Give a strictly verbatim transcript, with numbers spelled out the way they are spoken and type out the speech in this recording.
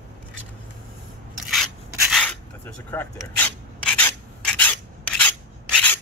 That there's a crack there.